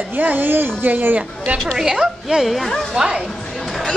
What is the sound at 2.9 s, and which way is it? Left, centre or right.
Speech, centre.